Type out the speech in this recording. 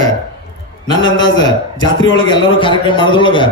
ನನ್ನ ಅಂದಾಜ ಜಾತ್ರೆ ಒಳಗೆ ಎಲ್ಲರೂ ಕಾರ್ಯಕ್ರಮ ಮಾಡೋದ್ರೊಳಗ.